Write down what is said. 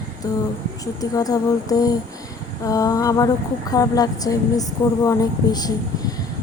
তো সত্যি কথা বলতে আমারও খুব খারাপ লাগছে, মিস করব অনেক বেশি।